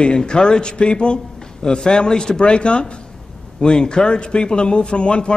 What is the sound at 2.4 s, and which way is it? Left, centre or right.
A man's voice, left.